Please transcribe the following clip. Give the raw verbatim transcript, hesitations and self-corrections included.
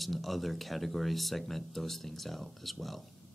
And other categories segment those things out as well.